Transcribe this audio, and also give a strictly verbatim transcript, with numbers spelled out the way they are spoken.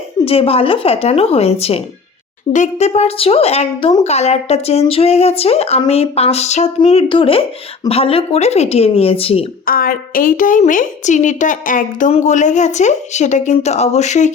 যে ভালো ফেটানো হয়েছে। দেখতে পারছো একদম কালারটা চেঞ্জ হয়ে গেছে। আমি পাঁচ সাত মিনিট ধরে ভালো করে ফেটিয়ে নিয়েছি। আর এই টাইমে চিনিটা একদম গলে গেছে, সেটা কিন্তু অবশ্যই।